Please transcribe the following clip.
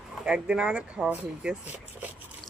একদিন আমাদের খাওয়া হয়ে গেছে।